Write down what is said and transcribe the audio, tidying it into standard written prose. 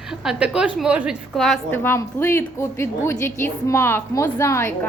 А також можуть вкласти вам плитку під будь-який смак, мозаїка.